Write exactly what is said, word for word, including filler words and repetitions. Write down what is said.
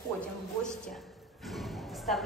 Ходим в гости.